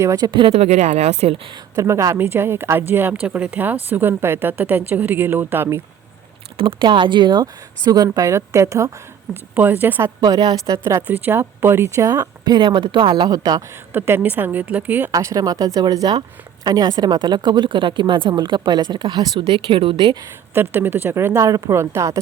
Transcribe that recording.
देवाच्या फेऱ्यात वगैरे आल्या असेल. तर मग आम्ही ज्या एक आजी आहे आमच्याकडे, त्या सुगन पाळतात, तर त्यांच्या घरी गेलो होतो आम्ही. तर मग त्या आजीनं सुगन पाहिलं, त्याथं ज्या 7 पऱ्या असतात, रात्रीच्या परीच्या फेऱ्यामध्ये तो आला होता. तर त्यांनी सांगितलं की आश्रमाताजवळ जा आणि आश्रमाताला कबूल करा की माझा मुलगा पहिल्यासारखा हसू दे, खेळू दे, तर मी तुझ्याकडे नारळ फोडून. तर आता.